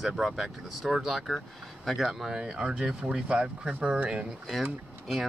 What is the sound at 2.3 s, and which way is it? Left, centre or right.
Speech, centre.